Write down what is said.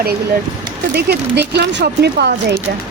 এগুলোর। তো দেখলাম স্বপ্নে পাওয়া যায় এটা।